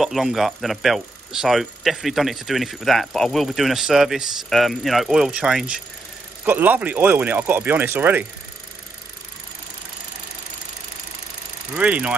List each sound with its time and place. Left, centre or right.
0.0 s speech: centre
11.7 s speech: centre